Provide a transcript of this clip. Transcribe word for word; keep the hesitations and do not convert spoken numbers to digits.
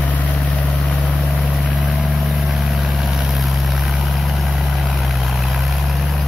(no speech)